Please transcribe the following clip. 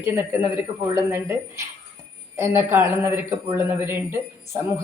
നിൽക്കുന്നവർക്ക് പൊള്ളുന്നുണ്ട്, എന്നെ കാണുന്നവർക്ക് പൊള്ളുന്നവരുണ്ട്. സമൂഹ.